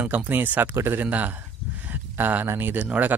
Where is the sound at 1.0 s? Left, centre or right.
Right.